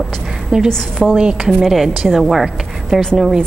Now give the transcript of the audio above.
They're just fully committed to the work. There's no reason.